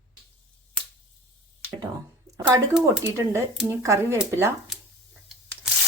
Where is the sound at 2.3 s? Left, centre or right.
Centre.